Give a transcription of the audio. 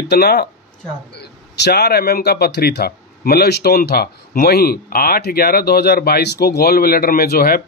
कितना 4 mm का पथरी था, मतलब स्टोन था। वहीं 8/11/2022 को गॉल ब्लैडर में जो है।